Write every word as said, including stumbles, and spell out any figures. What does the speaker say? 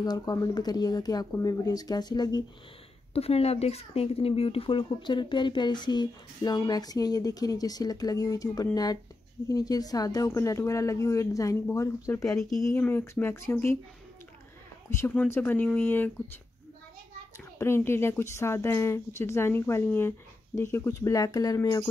और कमेंट भी करिएगा कि आपको मेरी वीडियोस कैसी लगी। तो फ्रेंड आप देख सकते हैं कितनी ब्यूटीफुल खूबसूरत प्यारी प्यारी सी लॉन्ग मैक्सी है। ये देखिए नीचे सिल्क लगी हुई थी, ऊपर नेट, देखिए नीचे सादा ऊपर नेट वगैरह लगी हुई है। डिज़ाइनिंग बहुत खूबसूरत प्यारी की गई है मैक्सियों की। कुछ शिफॉन से बनी हुई हैं, कुछ प्रिंटेड है, कुछ सादा हैं, कुछ डिज़ाइनिंग वाली हैं। देखिए कुछ ब्लैक कलर में है।